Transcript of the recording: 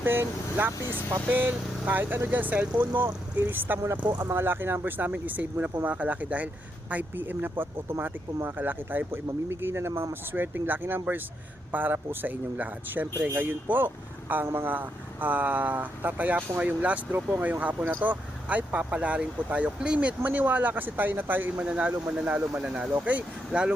Pen, lapis, papel, kahit ano dyan, cellphone mo, ilista mo na po ang mga lucky numbers namin, isave mo na po mga kalaki dahil 5 PM na po at automatic po mga kalaki tayo po ay mamimigay na ng mga masaswerteng lucky numbers para po sa inyong lahat. Siyempre ngayon po, ang mga tataya po ngayong last draw po ngayong hapon na to ay papalarin po tayo. Claim it, maniwala kasi tayo na tayo ay mananalo, mananalo, mananalo. Okay? Lalo